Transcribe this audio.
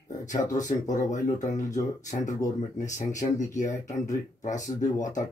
छात्रो सिंहपोरा वाइलो टनल जो central government ने सैंक्शन भी किया है, टेंडरिंग प्रोसेस भी हुआ था।